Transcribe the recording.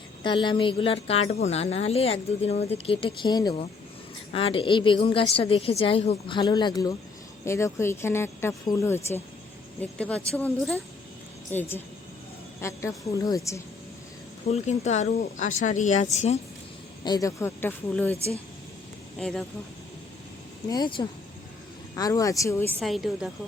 তাহলে আমি এগুলো আর কাটবো না, নাহলে এক দুদিনের মধ্যে কেটে খেয়ে নেব। আর এই বেগুন গাছটা দেখে যাই হোক ভালো লাগলো। এই দেখো এখানে একটা ফুল হয়েছে, দেখতে পাচ্ছ বন্ধুরা? এই যে একটা ফুল হয়েছে, ফুল কিন্তু আরও আসার ইয়ে আছে। এই দেখো একটা ফুল হয়েছে, এই দেখো, দেখেছো? আরও আছে ওই সাইডেও দেখো।